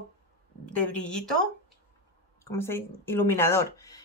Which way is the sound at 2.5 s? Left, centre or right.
Centre.